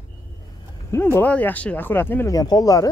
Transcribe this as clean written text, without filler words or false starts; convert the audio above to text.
Bo'ladi, yaxshi, akkuratniy minilgan pollari.